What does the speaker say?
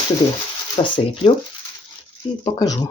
Сюди засиплю і покажу.